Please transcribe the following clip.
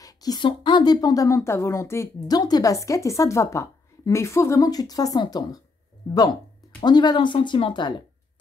qui sont indépendamment de ta volonté dans tes baskets et ça ne te va pas. Mais il faut vraiment que tu te fasses entendre. Bon, on y va dans le sentimental.